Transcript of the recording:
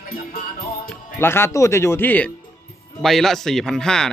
ราคาตู้จะอยู่ที่ ใบละ 4,500